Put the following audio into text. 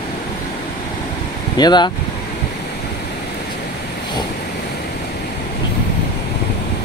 Iya ta?